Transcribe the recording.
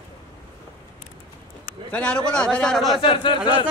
Sir यहाँ रुको ना, सर यहाँ रुको। Sir sir sir.